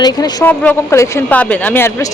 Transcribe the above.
এখানে সব রকম কালেকশন পাবেন। আমি অ্যাড্রেসটা